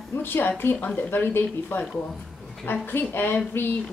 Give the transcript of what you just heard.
Make sure I clean on that very day before I go. Okay. I clean every.